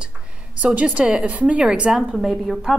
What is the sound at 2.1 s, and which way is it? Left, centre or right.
Speech, centre.